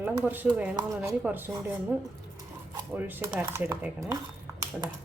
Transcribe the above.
വെള്ളം കുറച്ച് വേണമെന്നുണ്ടെങ്കിൽ കുറച്ചും കൂടി ഒന്ന് ഒഴിച്ചിട്ട് അരച്ചെടുത്തേക്കണേ. അതാ.